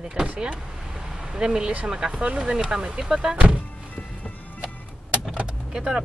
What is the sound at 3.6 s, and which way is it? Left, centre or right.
Music, left.